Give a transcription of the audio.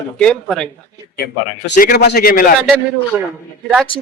Game పరంగా. Game పరంగా. So Shekhar బాషా game ఎలా? అంటే మీరు కిరాక్.